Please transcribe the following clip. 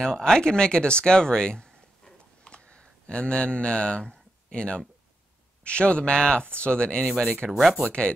I could make a discovery and then, show the math so that anybody could replicate.